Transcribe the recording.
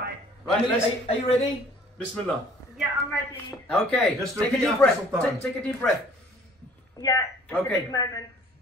Right, Emily, are you ready? Bismillah. Yeah, I'm ready. Okay. Take a Just repeat after deep breath. Sultan. Take a deep breath. Yeah. It's Okay. a big moment.